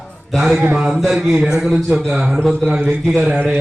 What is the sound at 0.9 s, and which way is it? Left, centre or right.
A man's voice, centre.